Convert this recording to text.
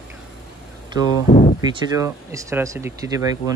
तो पीछे जो इस तरह से दिखती थी बाइक वो।